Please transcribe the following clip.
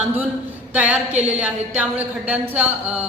बांधून तयार केलेले आहेत. त्यामुळे खड्ड्यांचा